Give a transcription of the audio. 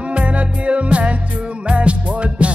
Man a kill man to man spoil.